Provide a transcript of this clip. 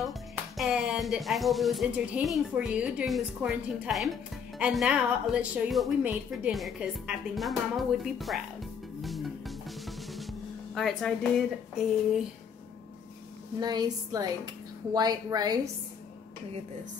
And I hope it was entertaining for you during this quarantine time. And now let's show you what we made for dinner, because I think my mama would be proud. All right, so I did a nice like white rice. Look at this.